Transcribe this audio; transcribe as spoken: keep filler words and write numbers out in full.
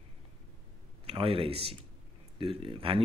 آقای رئیسی، پنیر.